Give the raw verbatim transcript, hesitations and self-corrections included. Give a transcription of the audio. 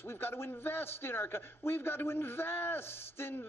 We've got to invest in our country. We've got to invest in.